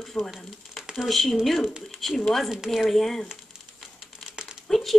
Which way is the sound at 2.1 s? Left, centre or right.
Centre.